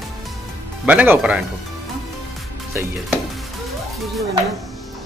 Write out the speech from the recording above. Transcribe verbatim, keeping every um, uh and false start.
बनेगा वो पराठो? सही है। दूसरे बनेगा।